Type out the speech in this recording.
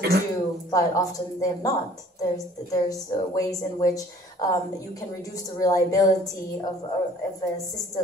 Do, but often they have not. There's ways in which you can reduce the reliability of a system.